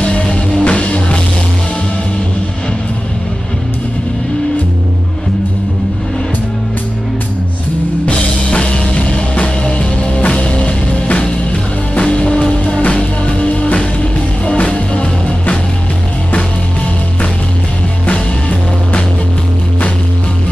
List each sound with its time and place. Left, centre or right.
0.0 s music: left
8.0 s music: left
18.0 s music: left